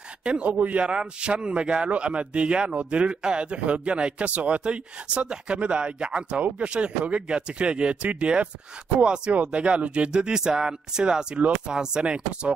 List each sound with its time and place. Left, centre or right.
0.2 s a man's voice: right